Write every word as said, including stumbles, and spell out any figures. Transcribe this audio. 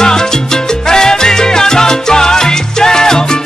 Pedían los fariseos.